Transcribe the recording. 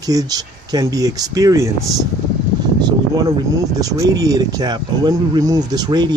Leakage can be experienced. So we want to remove this radiator cap, and when we remove this radiator